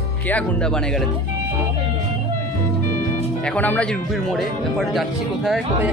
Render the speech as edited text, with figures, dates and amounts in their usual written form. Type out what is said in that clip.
কেয়া গুন্ডা বানেগা রে। এখন আমরা যে রুবির মোড়ে, এরপর যাচ্ছি কোথায় কোথায়?